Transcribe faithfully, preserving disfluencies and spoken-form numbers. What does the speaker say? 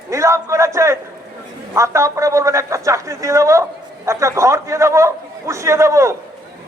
নিলাম করেছেন। আর তারপরে বলবেন একটা চাকরি দিয়ে দেবো, একটা ঘর দিয়ে দেবো, পুষিয়ে দেবো।